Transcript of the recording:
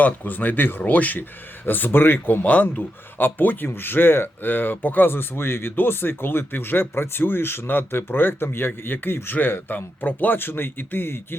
Знайди гроші, збери команду, а потім вже показуй свої відоси, коли ти вже працюєш над проектом, який вже там проплачений, і ти тільки.